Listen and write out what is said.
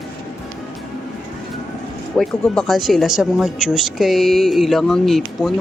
Way ko gabakal sa ila sa mga juice kay ila nga ngipon.